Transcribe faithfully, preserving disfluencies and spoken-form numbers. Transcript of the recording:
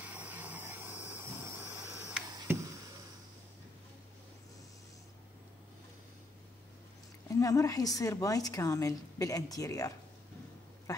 إنه ما راح يصير bite كامل بال anterior. راح.